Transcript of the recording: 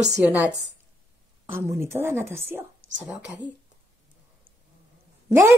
Emocionats. El monitor de natació, sabeu què ha dit? Nens!